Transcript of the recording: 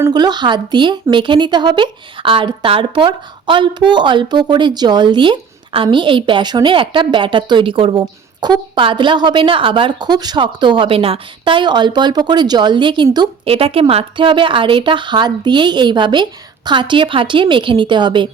গুলো হাত দিয়ে মেখে নিতে হবে। আর তারপর অল্প অল্প করে জল দিয়ে আমি এই বেসনের একটা ব্যাটার তৈরি করব। খুব পাতলা হবে না, আবার খুব শক্ত হবে না, তাই অল্প অল্প করে জল দিয়ে কিন্তু এটাকে মাখতে হবে। আর এটা হাত দিয়েই এইভাবে ফাটিয়ে ফাটিয়ে মেখে নিতে হবে।